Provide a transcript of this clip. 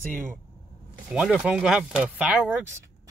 See, wonder if I'm gonna have the fireworks.